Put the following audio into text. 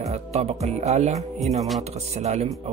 الطابق الأعلى هنا مناطق السلالم.